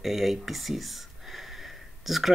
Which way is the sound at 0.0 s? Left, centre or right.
Centre.